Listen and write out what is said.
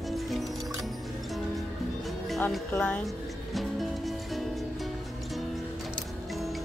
Anne Klein.